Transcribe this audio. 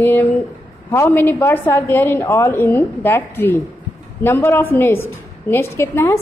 How many birds are there in all in that tree? Number of nest, nest कितना है?